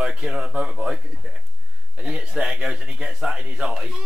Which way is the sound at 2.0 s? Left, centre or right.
Centre.